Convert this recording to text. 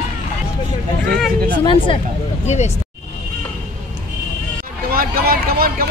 Suman sir, give. Come on, come on, come on, come.